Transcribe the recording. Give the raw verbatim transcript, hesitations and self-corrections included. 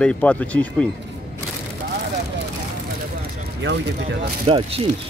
trei, patru, cinci pâini. Ia uite câte a dat. Da, cinci.